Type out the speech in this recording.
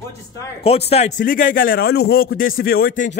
Cold start. Cold start, se liga aí, galera. Olha o ronco desse V8, a gente